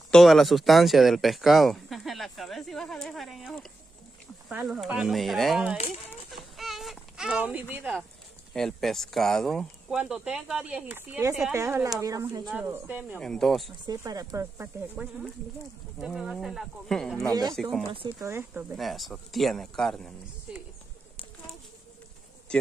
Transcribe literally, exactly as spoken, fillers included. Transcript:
Toda la sustancia del pescado. La cabeza ibas a dejar en esos palos. Palos Miren. Ahí. No, mi vida. El pescado. Cuando tenga diecisiete Y ese pedazo la años me va a hubiéramos hecho cocinar usted, mi amor. En dos. Así para, para, para que se cueza más ligero. Usted me va a hacer la comida. No, hombre, así un como trocito de esto, ¿ves? Eso tiene carne. Mi. Sí.